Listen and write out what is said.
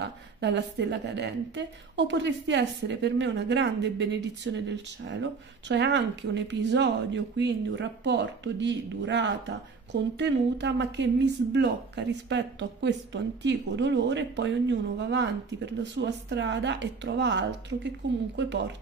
Dalla stella cadente, o potresti essere per me una grande benedizione del cielo, cioè anche un episodio, quindi un rapporto di durata contenuta, ma che mi sblocca rispetto a questo antico dolore, e poi ognuno va avanti per la sua strada e trova altro che comunque porta.